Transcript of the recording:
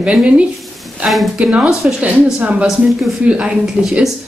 Wenn wir nicht ein genaues Verständnis haben, was Mitgefühl eigentlich ist,